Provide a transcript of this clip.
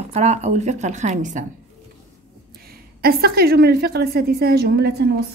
الفقرة أو الفقرة الخامسة. أستخرج من الفقرة السادسة جملة.